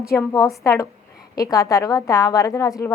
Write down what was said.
పోస్తాడు. ఇక ఆ తర్వాత వరదరాజుల.